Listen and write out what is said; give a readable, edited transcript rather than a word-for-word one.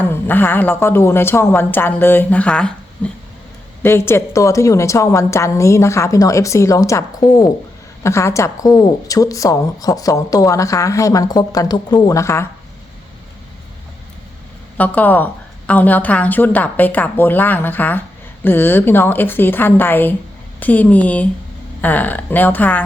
นะคะเราก็ดูในช่องวันจันทร์เลยนะคะ เลข7ตัวที่อยู่ในช่องวันจันทร์นี้นะคะ พี่น้อง FC ลองจับคู่นะคะ จับคู่ชุด2ตัวนะคะ ให้มันครบกันทุกคู่นะคะ แล้วก็เอาแนวทางชุดดับไปกลับบนล่างนะคะ หรือพี่น้อง FC ท่านใดที่มี แนวทาง